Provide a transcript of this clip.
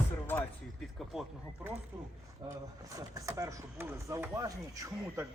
Консервацію підкапотного простору. Спершу були зауваження, чому так.